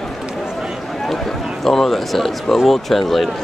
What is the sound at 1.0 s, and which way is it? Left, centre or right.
Speech, centre.